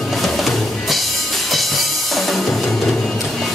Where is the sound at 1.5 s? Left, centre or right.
Centre.